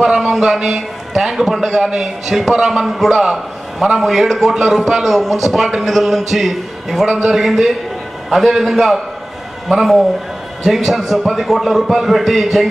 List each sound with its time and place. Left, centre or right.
0.0 s a man's voice: centre
1.8 s a man's voice: centre
2.2 s a man's voice: centre